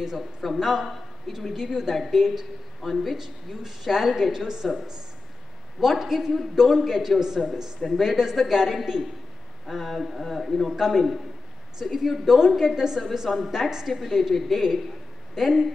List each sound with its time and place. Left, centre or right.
0.4 s a woman's voice: centre
3.2 s a woman's voice: centre
5.8 s a woman's voice: centre
7.2 s speech: centre
7.9 s a woman's voice: centre
10.7 s a woman's voice: centre
13.8 s a woman's voice: centre